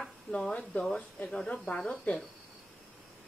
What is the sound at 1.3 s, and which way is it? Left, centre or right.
Speech, centre.